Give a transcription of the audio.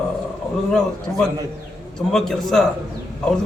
ಅವರು ತುಂಬ ತುಂಬ ಕೆಲಸ ಅವ್ರದ್ದು.